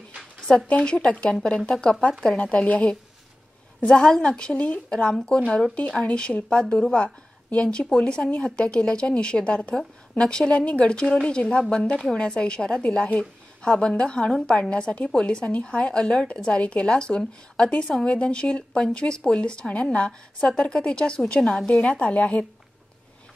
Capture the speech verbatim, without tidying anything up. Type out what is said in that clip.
सत्याऐंशी टक्क्यांपर्यंत कपात करण्यात आली आहे. जहाल नक्षली रामको नरोटी आणि शिल्पा दुर्वा यांची पोलिसांनी हत्या केल्याच्या निषेधार्थ नक्षल्यांनी गडचिरोली जिल्हा बंद ठेवण्याचा इशारा दिला आहे. हा बंद हाणून पाडण्यासाठी पोलिसांनी हाय अलर्ट जारी केला असून अतिसंवेदनशील पंचवीस पोलीस ठाण्यांना सतर्कतेच्या सूचना देण्यात आल्या आहेत.